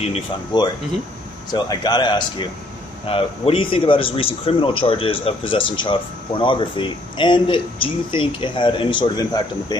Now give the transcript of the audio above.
New Found Glory. Mm-hmm. So I gotta ask you, what do you think about his recent criminal charges of possessing child pornography? And do you think it had any sort of impact on the band?